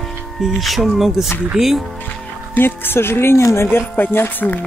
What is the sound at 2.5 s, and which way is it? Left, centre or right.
Speech, left.